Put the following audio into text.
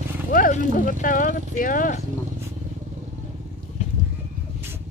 Ua, nung ko tao cái gì.